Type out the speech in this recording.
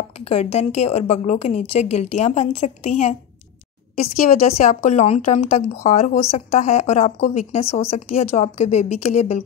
आपकी गर्दन के और बगलों के नीचे गिल्टियाँ बन सकती हैं। इसकी वजह से आपको लॉन्ग टर्म तक बुखार हो सकता है और आपको वीकनेस हो सकती है, जो आपके बेबी के लिए बिल्कुल।